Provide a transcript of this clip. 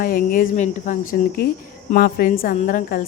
Engagement ఫంక్షన్కి మా friends అందరం కలిసి.